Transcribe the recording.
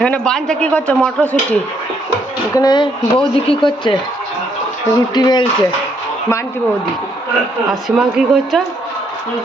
এখানে বাঞ্চা কি করছে? মটরশুঁটি। এখানে বৌদি কি করছে? রুটি বেলছে বান্টি বৌদি। আর সীমা কি করছে?